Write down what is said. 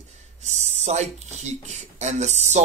psychic and the soul.